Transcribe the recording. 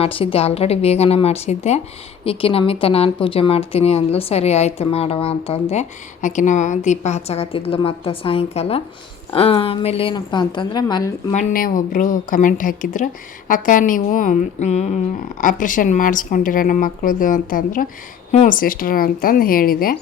ಮಾಡಿಸಿದ್ದೆ, already ಬೇಗನೆ ಮಾಡಿಸಿದ್ದೆ. ಈಕೆ ನಮಿತ ನಾನು ಪೂಜೆ ಮಾಡ್ತೀನಿ ಅಂದ್ಲು. ಸರಿ ಆಯಿತು ಮಾಡುವ ಅಂತಂದೆ. ಆಕಿನ ದೀಪ ಹಚ್ಚಾಕತ್ತಿದ್ಲು ಮತ್ತು ಸಾಯಂಕಾಲ. ಆಮೇಲೆ ಏನಪ್ಪ ಅಂತಂದರೆ ಮೊನ್ನೆ ಒಬ್ಬರು ಕಮೆಂಟ್ ಹಾಕಿದ್ರು, ಅಕ್ಕ ನೀವು ಆಪ್ರೇಷನ್ ಮಾಡಿಸ್ಕೊಂಡಿರ ನಮ್ಮ ಮಕ್ಳದ್ದು ಅಂತಂದರು. ಹ್ಞೂ ಸಿಸ್ಟರ್ ಅಂತಂದು ಹೇಳಿದೆ.